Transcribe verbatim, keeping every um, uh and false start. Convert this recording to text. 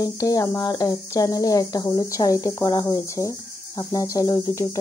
এটাই আমার চ্যানেলে একটা হলুদ শাড়িতে করা হয়েছে, আপনারা চাইলে ওই ভিডিওটা।